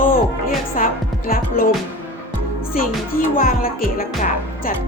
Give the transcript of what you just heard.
ก เรียกทรัพย์ รับลม สิ่งที่วางระเกะระกะจัด